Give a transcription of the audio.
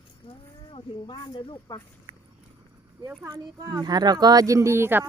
ว้าวถึงบ้านเลยลูกปะ เดี๋ยวคราวนี้ก็ นะคะเราก็ยินดีกับ